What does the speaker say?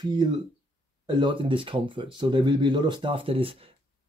Feel a lot in discomfort. So there will be a lot of stuff that is